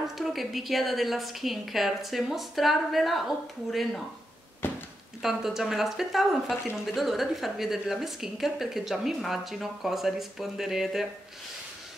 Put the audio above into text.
Altro che vi chieda della skincare, se mostrarvela oppure no. Tanto già me l'aspettavo, infatti non vedo l'ora di farvi vedere la mia skincare perché già mi immagino cosa risponderete.